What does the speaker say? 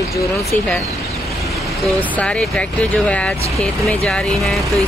जोरों से है। तो सारे ट्रैक्टर जो है आज खेत में जा रहे हैं। तो।